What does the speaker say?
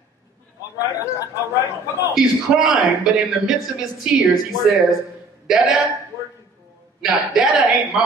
All right, all right, come on. He's crying, but in the midst of his tears, he says, Dada. Now, Dada ain't mama.